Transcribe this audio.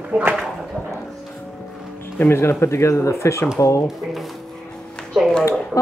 Jimmy's going to put together the fishing pole.